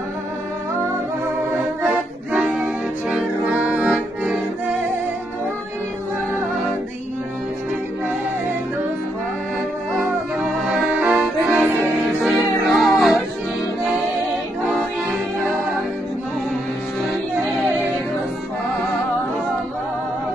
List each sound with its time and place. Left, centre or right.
1.9 s music: centre
9.9 s music: centre
10.9 s accordion: centre
12.2 s music: centre